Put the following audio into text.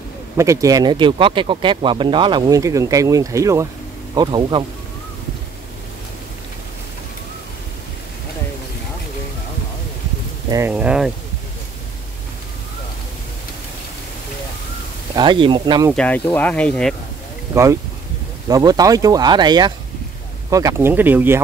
Mấy cây chè nữa kêu có cái có két và bên đó là nguyên cái rừng cây nguyên thủy luôn á, cổ thụ không. Ở đây mình ở quen ở nổi. Trời ơi. Ở gì một năm trời chú ở hay thiệt. Rồi bữa tối chú ở đây á, có gặp những cái điều gì không?